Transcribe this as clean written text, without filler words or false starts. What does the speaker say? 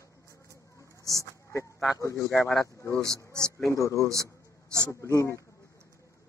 Espetáculo de lugar maravilhoso, esplendoroso, sublime.